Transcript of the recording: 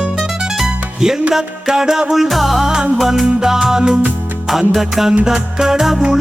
எந்த கடவுள் தான் வந்தாலும் அந்த கந்த கடவுள்.